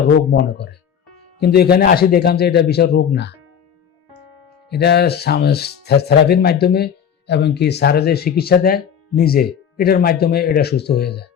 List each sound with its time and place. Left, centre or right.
0.3 s speech: left
4.7 s speech: left